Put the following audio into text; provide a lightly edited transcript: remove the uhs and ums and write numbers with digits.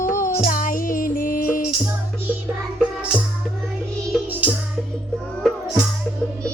राहिली. ज्योतिबांच्या बावली नाही तू राहिली.